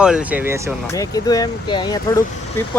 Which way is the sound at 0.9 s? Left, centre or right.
Centre.